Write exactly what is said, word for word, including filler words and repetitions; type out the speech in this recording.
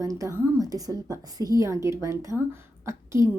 ಅಂತಹ ಮತ್ತು ಸ್ವಲ್ಪ ಸಿಹಿಯಾಗಿರುವಂತಹ ಅಕ್ಕಿ.